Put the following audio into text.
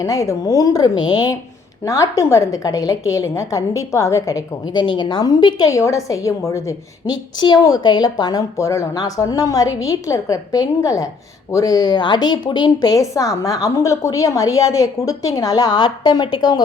இது மூன்றுமே நாட்டு மருந்து கடையில் கேளுங்க, கண்டிப்பாக கிடைக்கும். இதை நீங்கள் நம்பிக்கையோடு செய்யும் பொழுது நிச்சயம் உங்கள் கையில் பணம் புரளும். நான் சொன்ன மாதிரி வீட்டில் இருக்கிற பெண்களை ஒரு அடி புடின்னு பேசாமல் அவங்களுக்குரிய மரியாதையை கொடுத்தீங்கனால ஆட்டோமேட்டிக்காக உங்கள்